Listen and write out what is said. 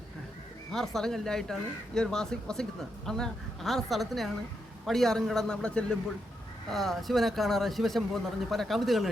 6 സ്ഥലങ്ങളിലായിട്ടാണ് ഇവർ വസിക്കുന്നത്. അന്ന് 6 സ്ഥലത്തിനെയാണ് പടിയാറും കിടന്ന് അവിടെ ചെല്ലുമ്പോൾ ശിവനെ കാണാറ് ശിവശംഭു എന്ന് പറഞ്ഞ് പല കവിതകൾ.